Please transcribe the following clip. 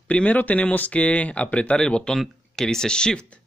Primero tenemos que apretar el botón que dice Shift.